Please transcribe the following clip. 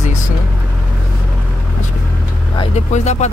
Isso, né? Acho que aí depois dá pra